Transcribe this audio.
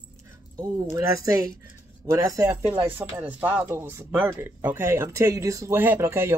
Oh, when I say I feel like somebody's father was murdered, okay? I'm telling you this is what happened, okay? Your